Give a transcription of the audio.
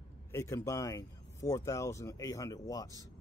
A combined 4,800 watts.